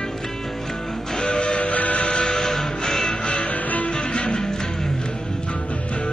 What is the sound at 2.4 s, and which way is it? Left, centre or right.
Music, centre.